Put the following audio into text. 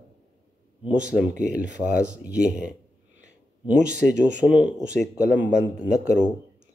मुस्लिम के अल्फाज ये हैं, मुझसे जो सुनो उसे कलम बंद न करो।